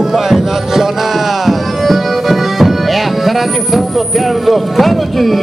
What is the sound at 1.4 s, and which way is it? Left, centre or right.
Music, centre.